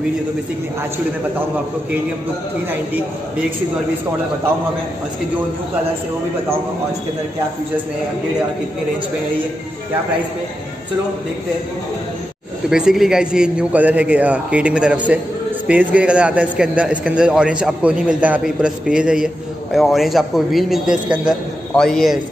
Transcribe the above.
Video. तो basically आज video में बताऊंगा आपको KTM Duke 390 BXC 2020 का मॉडल बताऊंगा मैं, और इसके जो न्यू कलर्स है वो भी बताऊंगा, और इसके अंदर क्या फीचर्स नए अपडेट है और कितने रेंज पे है ये, क्या प्राइस पे। चलो देखते हैं। तो बेसिकली गाइस ये न्यू कलर है KTM की तरफ से, space grey colour आता है इसके अंदर। इसके अंदर ऑरेंज आपको नहीं मिलता है, यहाँ पे पूरा स्पेस है ये, और ऑरेंज आपको व्हील मिलते हैं इसके अंदर। और ये